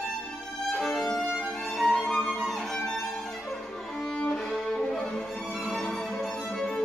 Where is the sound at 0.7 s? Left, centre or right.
Centre.